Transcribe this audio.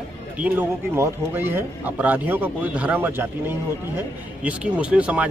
3 लोगों की मौत हो गई है। अपराधियों का कोई धर्म और जाति नहीं होती है। इसकी मुस्लिम समाज।